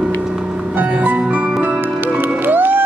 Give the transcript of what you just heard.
안녕하세요.